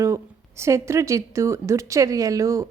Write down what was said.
Shatrujit దుశ్చర్యలు.